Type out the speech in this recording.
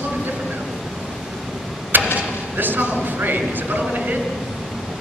A little bit different now. This time I'm afraid, because if I don't get a hit,